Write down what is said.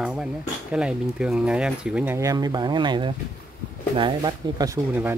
Các bạn nhé. Cái này bình thường nhà em chỉ có nhà em mới bán cái này thôi. Đấy, bắt cái cao su này vào.